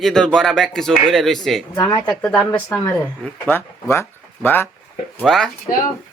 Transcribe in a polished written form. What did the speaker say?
তো বড়া ব্যাগ কিছু ঘুরে রয়েছে। জামাই থাকতে দান বেচতাম রে। বাহ বাহ বাহ বাহ।